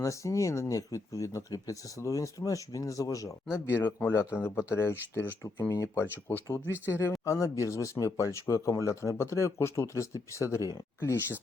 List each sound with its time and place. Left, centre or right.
0.0 s speech: left
3.7 s speech: left